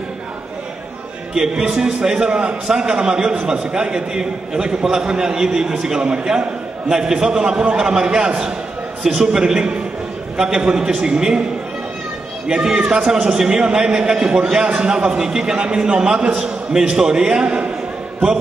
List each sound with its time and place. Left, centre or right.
1.3 s a man's voice: centre
12.8 s a man's voice: centre